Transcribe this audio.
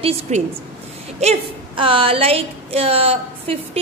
Screens. If 50